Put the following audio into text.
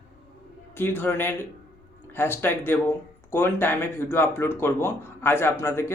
কী ধরনের হ্যাশট্যাগ দেব, কোন টাইমে ভিডিও আপলোড করব, আজ আপনাদেরকে।